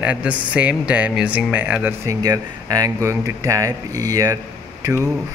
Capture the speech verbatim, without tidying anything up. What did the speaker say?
At the same time, using my other finger, I am going to type year two.